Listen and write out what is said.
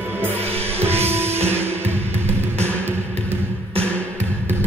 (no speech)